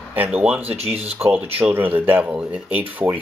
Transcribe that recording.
And the ones that Jesus called the children of the devil in 8:40.